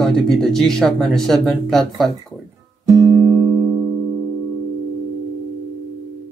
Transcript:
Going to be the G sharp minor 7 flat 5 chord.